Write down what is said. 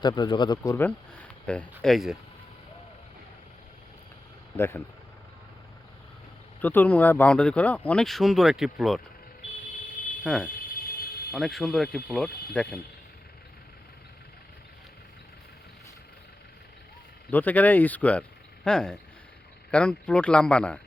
আপনারা যোগাযোগ করবেন। হ্যাঁ, এই যে দেখেন চতুর্মুড়া বাউন্ডারি করা অনেক সুন্দর একটি প্লট। হ্যাঁ, অনেক সুন্দর একটি প্লট। দেখেন ধরতে গেলে স্কোয়ার, হ্যাঁ, কারণ প্লট লম্বা না।